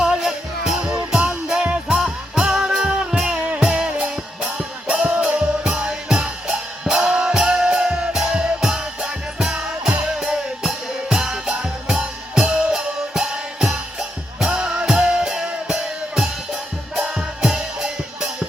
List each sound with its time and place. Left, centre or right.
0.0 s music: centre
1.1 s music: centre